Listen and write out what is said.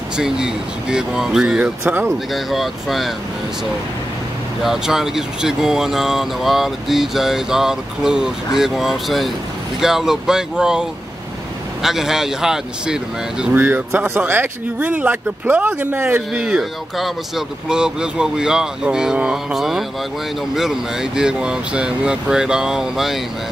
10 years. You dig what I'm saying? Real talk. Nigga ain't hard to find, man. So, y'all trying to get some shit going on. Know all the DJs, all the clubs, you dig what I'm saying? You got a little bankroll, I can have you hot in the city, man. Just real talk. So actually, you really like the plug in Nashville. Man, I ain't gonna call myself the plug, but that's what we are. You dig what I'm saying? Like, we ain't no middleman. You dig what I'm saying? We gonna create our own lane, man.